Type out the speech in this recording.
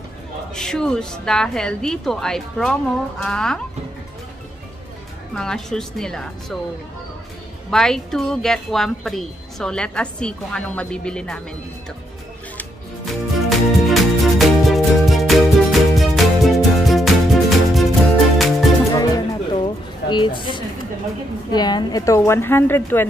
Shoes, dahil dito ay promo ang mga shoes nila. So, buy 2, get 1 free. So, let us see kung anong mabibili namin dito. Area na to is, yan, ito 120.